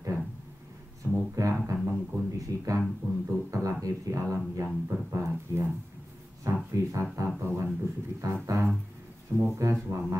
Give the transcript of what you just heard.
Semoga akan mengkondisikan untuk terlahir di alam yang berbahagia. Sabbe satta bhavantu sukhitatta. Semoga semua.